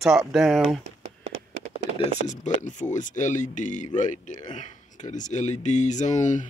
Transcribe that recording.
Top down. That's his button for his LED right there. Got his LEDs on.